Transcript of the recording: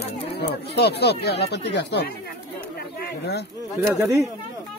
Stop, stop, stop. Ya, 83, stop. Sudah? Sudah jadi?